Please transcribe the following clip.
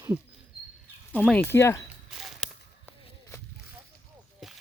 เอาไม้เคลียร์